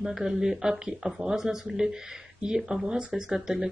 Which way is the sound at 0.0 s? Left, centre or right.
Centre.